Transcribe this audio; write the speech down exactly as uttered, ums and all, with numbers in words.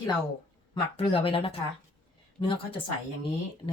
ที่เราหมักเกลือไว้แล้วนะคะ เนื้อเขาจะใสอย่างนี้